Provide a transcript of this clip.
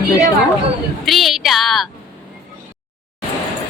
38ஆ?